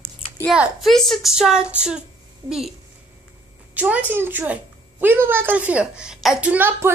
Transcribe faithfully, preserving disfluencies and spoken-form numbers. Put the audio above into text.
Yeah, please subscribe to me. Join Team Joy. We will back on here. And do not put.